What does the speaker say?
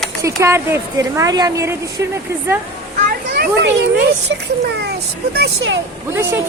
Şeker defteri. Meryem, yere düşürme kızım. Arkadaşlar Bu neymiş? Yeni çıkmış. Bu da şey. Bu da şeker.